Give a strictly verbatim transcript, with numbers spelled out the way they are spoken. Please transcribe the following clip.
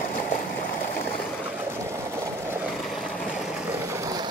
(no speech)